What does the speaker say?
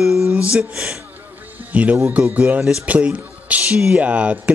You know what go good on this plate? Chocolate.